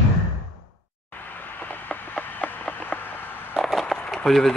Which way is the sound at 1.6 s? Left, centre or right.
Left.